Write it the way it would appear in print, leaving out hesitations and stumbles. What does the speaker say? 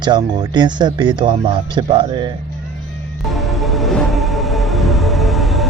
ကြောင်းကိုတင်ဆက်ပေးသွားမှာဖြစ်ပါတယ်။